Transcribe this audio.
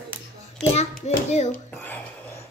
Yeah, we do.